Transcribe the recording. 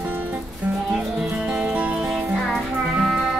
There is a house.